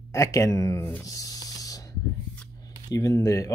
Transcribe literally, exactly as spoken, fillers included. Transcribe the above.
Ekans. Even the...